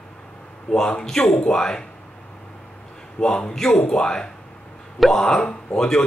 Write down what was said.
往右拐，往右拐，往 어디.